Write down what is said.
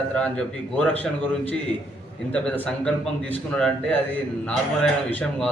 అని చెప్పి గోరక్షణ గురించి ఇంత పెద్ద సంకల్పం తీసుకున్నాడంటే అది నార్మల్ అయిన విషయం కాదు.